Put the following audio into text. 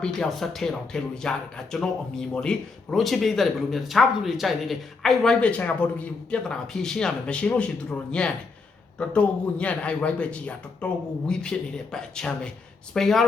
ပေးတယောက်ဆက်ထည့်တောင်ထည့်လို့ရတယ်ဒါကျွန်တော်အမြင်ပေါ့လေ။ဘလို့ချစ်ပေးတဲ့ဘလို့မြင်တခြားဘသူတွေကြိုက်သေးတယ်အဲ့ right back ခြမ်းကပေါ်တူဂီပြဿနာဖြေရှင်းရမယ်မရှင်းလို့ရှိရင်သူတော်ညံ့တယ်တော်တော်ကိုညံ့တယ်အဲ့ right back ကြီးကတော်တော်ကိုဝီးဖြစ်နေတဲ့ဘက်ခြမ်းပဲ။စပိန်ကတော့